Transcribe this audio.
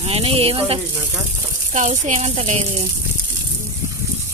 అయినా ఏమంత కౌసు ఏమంత లేదు.